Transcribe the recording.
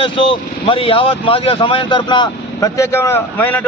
మరి యావత్ మాదిగ సమాజం తరఫున ప్రత్యేకమైన.